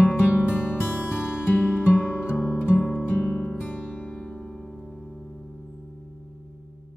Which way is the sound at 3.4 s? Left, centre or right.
Centre.